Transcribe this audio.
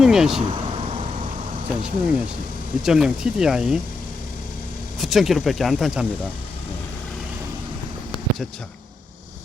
2016년식 2.0 TDI 9,000km 밖에 안 탄 차입니다. 제 차.